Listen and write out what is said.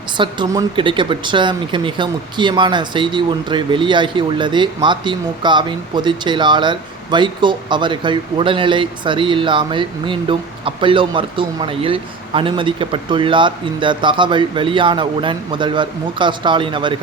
சற்று முன் கிடைக்கப்பெற்ற மிக மிக முக்கியமான செய்தி ஒன்று வெளியாகியுள்ளது. மதிமுகவின் பொதுச் செயலாளர் வைகோ அவர்கள் உடல்நிலை சரியில்லாமல் மீண்டும் அப்பல்லோ மருத்துவமனையில் அனுமதிக்கப்பட்டுள்ளார். இந்த தகவல் வெளியானவுடன் முதல்வர் மு.க. ஸ்டாலின் அவர்கள்.